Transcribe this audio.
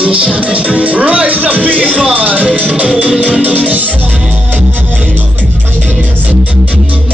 Rise up, people.